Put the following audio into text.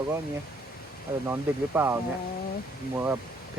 ก็เงี้ย อาจจะนอนดึกหรือเปล่าเงี้ย มัวแบบ